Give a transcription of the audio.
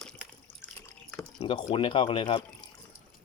มันก็คนให้เข้ากันเลยครับ